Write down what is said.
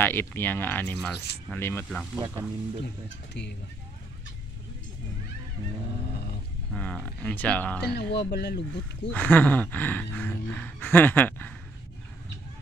Tait niya nga animals. Nalimot lang po ko. Kanindot. Diba? Wow. Ah, unsa ah. Tanawa bala lubot ko.